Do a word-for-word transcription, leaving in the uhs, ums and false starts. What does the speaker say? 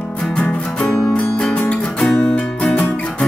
(no speech)